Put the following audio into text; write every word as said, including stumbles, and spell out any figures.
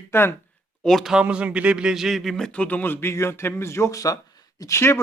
Ortağımızın bilebileceği bir metodumuz, bir yöntemimiz yoksa ikiye.